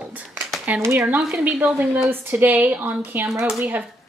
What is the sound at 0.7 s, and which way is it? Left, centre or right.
Speech, right.